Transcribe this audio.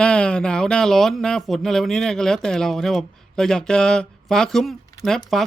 หน้าหนาวหน้าร้อนหน้าฝนอะไรวันนี้เนี่ยก็แล้วแต่เรานะครับผมเราอยากจะฟ้าครึ้มนะฟ้า